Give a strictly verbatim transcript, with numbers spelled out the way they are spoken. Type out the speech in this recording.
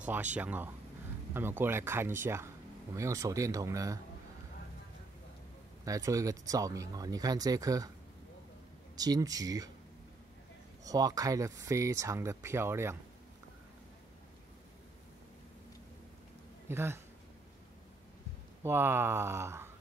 花香哦。那么过来看一下，我们用手电筒呢来做一个照明哦。你看这颗金桔花开的非常的漂亮，你看，哇！